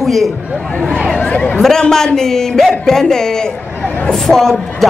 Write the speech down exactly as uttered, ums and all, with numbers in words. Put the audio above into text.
Ye vraiment nin bɛ bɛn de fɔ.